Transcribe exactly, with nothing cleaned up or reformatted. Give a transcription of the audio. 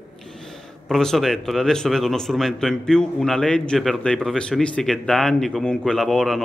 Professor Ettore, adesso vedo uno strumento in più, una legge per dei professionisti che da anni comunque lavorano.